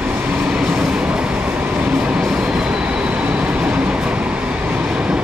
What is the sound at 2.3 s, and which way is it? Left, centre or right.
Train, right.